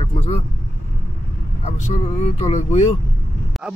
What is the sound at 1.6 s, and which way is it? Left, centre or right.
A man's voice, left.